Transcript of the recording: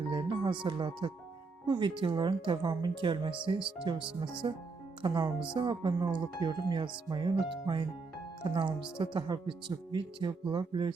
Hazırladık. Bu videoların devamı gelmesini istiyorsanız kanalımıza abone olup yorum yazmayı unutmayın. Kanalımızda daha birçok video bulabilirsiniz.